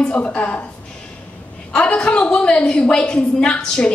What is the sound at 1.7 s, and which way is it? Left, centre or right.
A woman's voice, centre.